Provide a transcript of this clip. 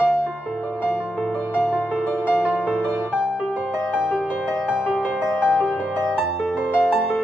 (no speech)